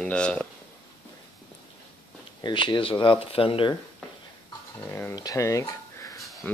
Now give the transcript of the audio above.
And here she is without the fender and the tank.